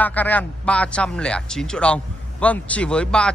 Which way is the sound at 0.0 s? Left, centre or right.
Centre.